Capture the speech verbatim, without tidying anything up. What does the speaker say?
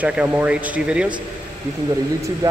Check out more H D videos, you can go to youtube dot com.